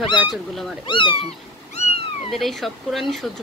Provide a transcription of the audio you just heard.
আঁচড়গুলো মারে। ওই দেখেন, এদের এই সব কোরআনই সহ্য।